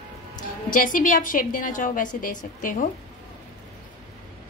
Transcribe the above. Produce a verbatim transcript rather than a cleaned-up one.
जैसे भी आप शेप देना चाहो वैसे दे सकते हो।